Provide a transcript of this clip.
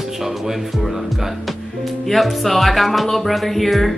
What y'all been waiting for, and I got it. Yep, so I got my little brother here.